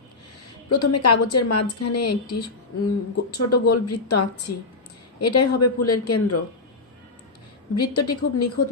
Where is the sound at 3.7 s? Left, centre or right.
Left.